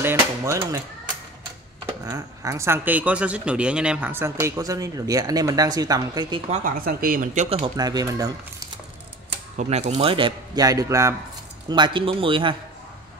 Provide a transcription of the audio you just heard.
Đen còn mới luôn này. Đó, hãng Sankey có giá xích nội địa nha anh em, hãng Sankey có giá xích nội địa. Anh em mình đang sưu tầm cái khóa của hãng Sankey, mình chốt cái hộp này về mình đựng. Hộp này còn mới đẹp, dài được là cũng 39 40 ha.